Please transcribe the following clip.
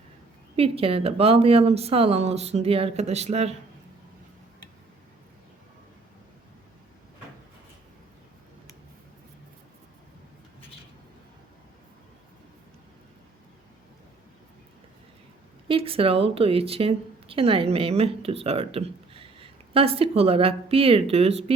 Bir kere de bağlayalım sağlam olsun diye arkadaşlar. İlk sıra olduğu için kenar ilmeğimi düz ördüm. Lastik olarak bir düz, bir